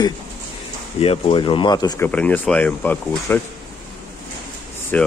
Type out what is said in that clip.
Я понял. Матушка принесла им покушать. Все.